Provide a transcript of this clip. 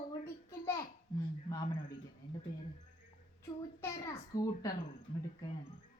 ഓടിക്കുന്നേ. മാമൻ ഓടിക്കുന്നത്. എന്റെ പേര്? ചൂട്ടറ. സ്കൂട്ടർ. മിടുക്കൻ.